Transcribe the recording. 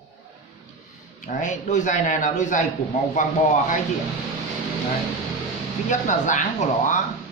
Đấy, đôi giày này là đôi giày của màu vàng bò các anh chị ạ. Đấy. Thứ nhất là dáng của nó.